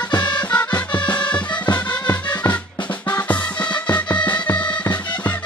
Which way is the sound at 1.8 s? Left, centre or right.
Left.